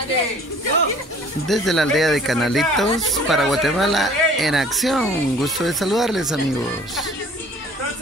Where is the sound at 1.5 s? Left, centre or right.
Centre.